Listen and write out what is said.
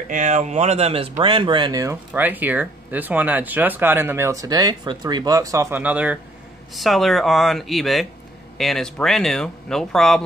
And one of them is brand new right here. This one I just got in the mail today for $3 off another seller on eBay. And it's brand new, no problem.